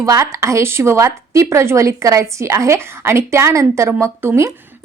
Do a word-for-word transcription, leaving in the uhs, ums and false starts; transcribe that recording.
वात आहे, शिववात, ती प्रज्वलित करायची आहे आणि त्यानंतर मग तुम्ही.